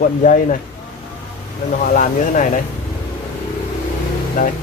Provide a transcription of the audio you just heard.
Cuộn dây này nên họ làm như thế này đây. Đây.